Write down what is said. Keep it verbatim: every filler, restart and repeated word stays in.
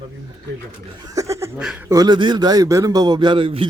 Yumurtlayacak. Öyle değil dayı, benim babam yani.